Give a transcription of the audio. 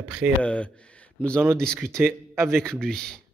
Après, nous allons discuter avec lui.